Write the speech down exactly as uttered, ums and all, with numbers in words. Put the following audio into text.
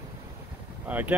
Okay.